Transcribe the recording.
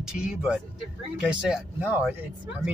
tea, but like I say, no, I mean.